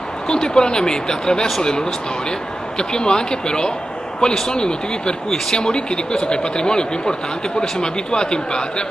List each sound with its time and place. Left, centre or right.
0.3 s speech: centre